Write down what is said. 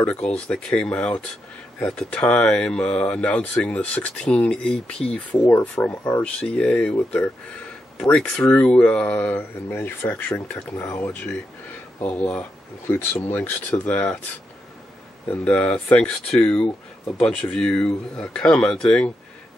Articles that came out at the time announcing the 16AP4 from RCA with their breakthrough in manufacturing technology. I'll include some links to that. And thanks to a bunch of you commenting.